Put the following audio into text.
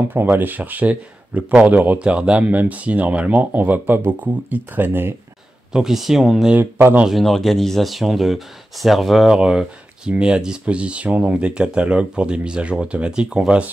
On va aller chercher le port de Rotterdam, même si normalement on va pas beaucoup y traîner. Donc ici, on n'est pas dans une organisation de serveurs qui met à disposition donc des catalogues pour des mises à jour automatiques. On va